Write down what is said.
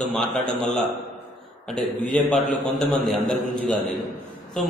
మాట్లాడడం వల్ల, అంటే బీజేపీ పార్టీలో కొంతమంది, అందరి గురించి కాదు నేను, సో.